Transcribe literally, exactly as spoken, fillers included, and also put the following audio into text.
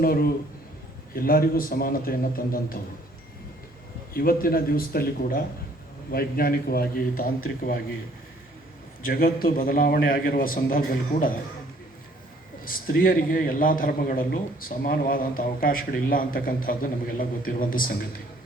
ಅವರು ಎಲ್ಲರಿಗೂ ಸಮಾನತೆಯನ್ನು ತಂದಂಥವ್ರು. ಇವತ್ತಿನ ದಿವಸದಲ್ಲಿ ಕೂಡ ವೈಜ್ಞಾನಿಕವಾಗಿ, ತಾಂತ್ರಿಕವಾಗಿ ಜಗತ್ತು ಬದಲಾವಣೆ ಆಗಿರುವ ಸಂದರ್ಭದಲ್ಲಿ ಕೂಡ ಸ್ತ್ರೀಯರಿಗೆ ಎಲ್ಲ ಧರ್ಮಗಳಲ್ಲೂ ಸಮಾನವಾದಂಥ ಅವಕಾಶಗಳಿಲ್ಲ ಅಂತಕ್ಕಂಥದ್ದು ನಮಗೆಲ್ಲ ಗೊತ್ತಿರುವಂಥ ಸಂಗತಿ.